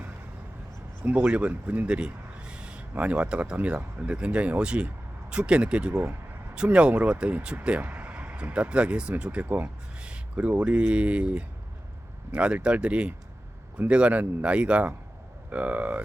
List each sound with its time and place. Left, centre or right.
1.0 s speech: right
10.0 s a sound: centre
10.5 s speech: right